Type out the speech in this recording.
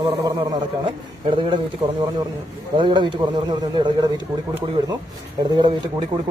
പറന്ന് പറന്ന് പറന്ന് നടക്കുകയാണ്. ഇടതുകൈയുടെ വെയിറ്റ് കുറഞ്ഞു കുറഞ്ഞു കുറഞ്ഞു, വലതുകൈയുടെ വെയിറ്റ് കുറഞ്ഞു കുറഞ്ഞു കുറഞ്ഞു, ഇടതുകൈയുടെ വെയിറ്റ് കൂടി കൂടി കൂടി വരുന്നു. ഇടതുകൈയുടെ വെയിറ്റ് കൂടി കൂടി.